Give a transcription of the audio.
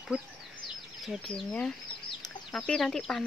Jadinya, tapi nanti panas.